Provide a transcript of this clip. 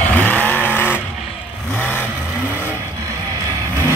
(no speech)